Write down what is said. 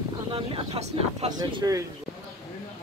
Anamın atasının atasıyım.